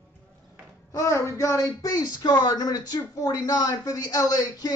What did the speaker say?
All right, we've got a base card, number 249 for the LA Kings.